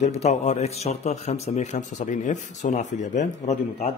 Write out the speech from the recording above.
بتاعه RX-575F، صنع في اليابان، راديو متعدد.